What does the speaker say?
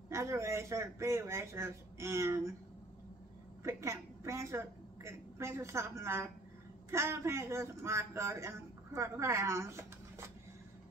Another eraser, three erasers, and pencil sharpener, color pencils, markers, and crayons.